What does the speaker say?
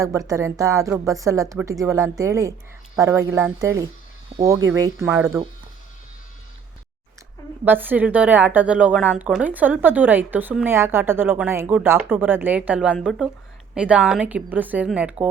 ಬರ್ತಾರೆ ಅಂತ. ಆದರೂ ಬಸ್ಸಲ್ಲಿ ಹತ್ಬಿಟ್ಟಿದ್ದೀವಲ್ಲ ಅಂತೇಳಿ ಪರವಾಗಿಲ್ಲ ಅಂತೇಳಿ ಹೋಗಿ ವೆಯ್ಟ್ ಮಾಡೋದು. ಬಸ್ ಇಳ್ದೋರೆ ಆಟೋದಲ್ಲಿ ಹೋಗೋಣ ಅಂದ್ಕೊಂಡು, ಇನ್ನು ಸ್ವಲ್ಪ ದೂರ ಇತ್ತು, ಸುಮ್ಮನೆ ಯಾಕೆ ಆಟೋದಲ್ಲಿ ಹೋಗೋಣ, ಹೆಂಗೂ ಡಾಕ್ಟ್ರು ಬರೋದು ಲೇಟ್ ಅಲ್ವಾ ಅಂದ್ಬಿಟ್ಟು ನಿಧಾನಕ್ಕೆ ಇಬ್ಬರು ಸೇರಿ ನಡ್ಕೊ.